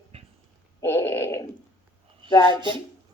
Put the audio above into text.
verdim.